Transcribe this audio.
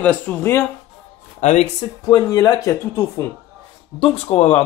Il va s'ouvrir avec cette poignée-là qui a tout au fond. Donc ce qu'on va voir